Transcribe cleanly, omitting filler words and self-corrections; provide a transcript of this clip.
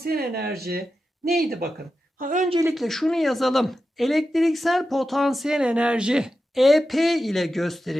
Enerji neydi bakın. Öncelikle şunu yazalım. Elektriksel potansiyel enerji EP ile gösterilir.